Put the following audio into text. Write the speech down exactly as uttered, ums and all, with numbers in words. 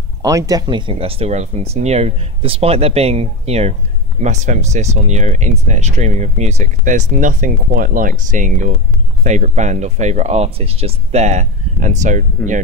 I definitely think they're still relevant, and you know, despite there being, you know, massive emphasis on, you know, internet streaming of music, there's nothing quite like seeing your favourite band or favourite artist just there. And so, you know,